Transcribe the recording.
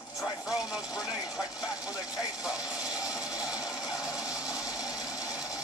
Try throwing those grenades right back where they came from.